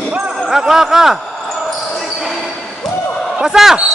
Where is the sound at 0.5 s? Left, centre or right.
Centre.